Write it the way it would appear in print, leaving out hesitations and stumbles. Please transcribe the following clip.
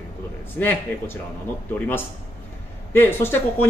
いうことでですね、こちらを名乗っております。で、そしてここ